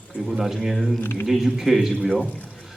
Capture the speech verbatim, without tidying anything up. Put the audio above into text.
그리고 나중에는 굉장히 유쾌해지고요.